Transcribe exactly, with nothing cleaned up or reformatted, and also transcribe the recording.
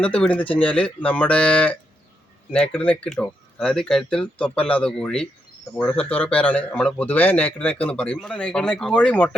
ഇന്നത്തെ വീഡിയോ എന്ന് വെച്ച് കഴിഞ്ഞാൽ നമ്മുടെ നേക്കഡ് നെക്ക് കിട്ടോ, അതായത് കഴുത്തിൽ തൊപ്പല്ലാത്ത കോഴി. അപ്പോൾ ഓരോ സ്ഥലത്ത് ഓരോ പേരാണ്. നമ്മൾ പൊതുവേ നേക്കഡ് നെക്ക് എന്ന് പറയും. നമ്മുടെ നേക്കഡ് നെക്ക് കോഴി മുട്ട.